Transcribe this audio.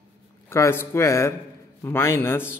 का square minus.